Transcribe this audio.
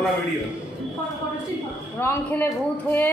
রং খেলে ভূত হয়ে।